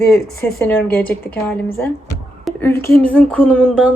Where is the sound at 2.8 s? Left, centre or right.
Centre.